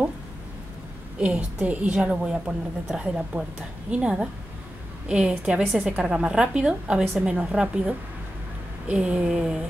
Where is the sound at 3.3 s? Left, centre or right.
Right.